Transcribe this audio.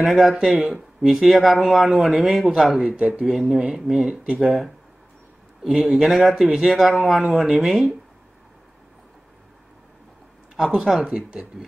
ඉගෙනගත්තේ විෂය කරුණු අනුව නෙමෙයි කුසල් සිත් ඇති වෙන්නේ. මේ ටික ඉගෙනගත්තේ විෂය කරුණු අනුව නෙමෙයි අකුසල් සිත් ඇති වෙන්නේ.